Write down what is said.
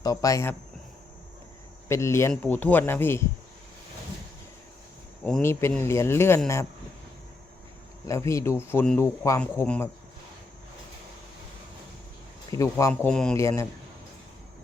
ต่อไปครับ เป็นเหรียญปู่ทวดนะพี่ องค์นี้เป็นเหรียญเลื่อนนะครับ แล้วพี่ดูฝุ่นดูความคมครับ พี่ดูความคมของเหรียญครับ